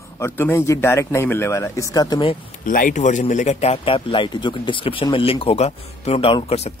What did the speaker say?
और तुम्हें ये डायरेक्ट नहीं मिलने वाला, इसका तुम्हें लाइट वर्जन मिलेगा, tap tap light, जो कि डिस्क्रिप्शन में लिंक होगा, तुम लोग डाउनलोड कर सकते।